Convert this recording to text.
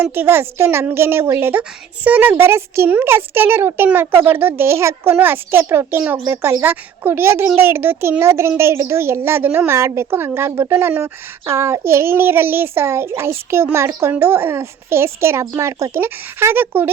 ಅಂತೀವೋ ಅಷ್ಟು ನಮಗೇನೆ ಒಳ್ಳೆಯದು. ಸೊ ನಾವು ಬರೀ ಸ್ಕಿನ್ಗೆ ಅಷ್ಟೇ ರೂಟೀನ್ ಮಾಡ್ಕೋಬಾರ್ದು, ದೇಹಕ್ಕೂ ಅಷ್ಟೇ ಪ್ರೋಟೀನ್ ಹೋಗಬೇಕು ಅಲ್ವಾ? ಕುಡಿಯೋದ್ರಿಂದ ಹಿಡಿದು ತಿನ್ನೋದ್ರಿಂದ ಹಿಡಿದು ಎಲ್ಲದನ್ನು ಮಾಡಬೇಕು. ಹಾಗಾಗ್ಬಿಟ್ಟು ನಾನು ಎಳ್ನೀರಲ್ಲಿ ಐಸ್ ಕ್ಯೂಬ್ ಮಾಡಿಕೊಂಡು ಫೇಸ್ಗೆ ರಬ್ ಮಾಡ್ಕೋತೀನಿ. ಹಾಗೆ.